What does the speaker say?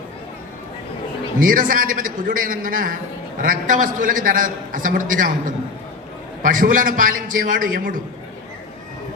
నీరసాధిపతి కుజుడైనందున రక్త వస్తువులకి ధర అసమృద్ధిగా ఉంటుంది. పశువులను పాలించేవాడు యముడు.